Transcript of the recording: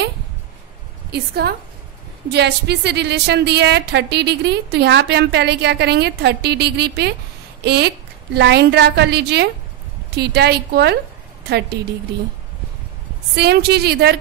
इसका जो HP से रिलेशन दिया है 30 डिग्री, तो यहाँ पे हम पहले क्या करेंगे, 30 डिग्री पे एक लाइन ड्रा कर लीजिए, theta equal 30 degree. Same चीज इधर।